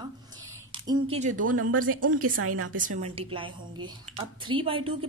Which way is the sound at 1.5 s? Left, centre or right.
Right.